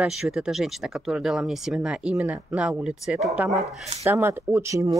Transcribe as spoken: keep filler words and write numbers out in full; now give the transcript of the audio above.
Выращивает эта женщина, которая дала мне семена, именно на улице этот томат. Томат очень мощный.